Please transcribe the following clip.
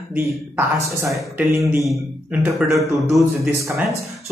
the parse, sorry, telling the interpreter to do these commands.